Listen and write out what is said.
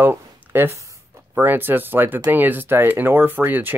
So if, for instance, like the thing is that in order for you to